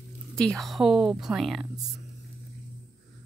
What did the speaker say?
The whole plants.